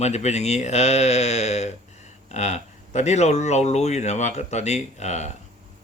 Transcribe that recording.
มันจะเป็นอย่างนี้ เออ ตอนนี้เรารู้อยู่นะว่าตอนนี้